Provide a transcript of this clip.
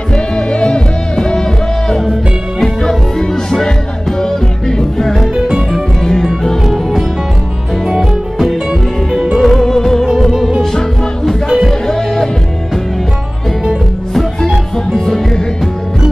Chaque fois vous gâtez, sentir son prisonnier.